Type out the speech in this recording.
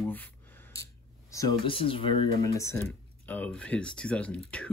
So this is very reminiscent of his 2002